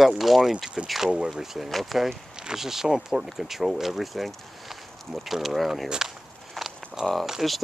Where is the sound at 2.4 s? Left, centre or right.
Centre.